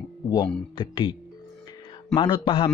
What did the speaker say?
wong gedhe. Manut paham.